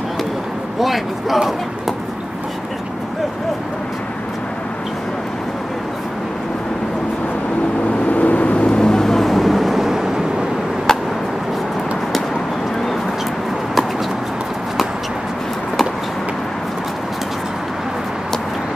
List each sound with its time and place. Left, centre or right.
0.7 s speech: centre
8.1 s vehicle: left
8.6 s vehicle: centre
10.9 s a sound: centre